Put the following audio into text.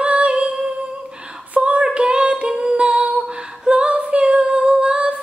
Forget it now, love you, love.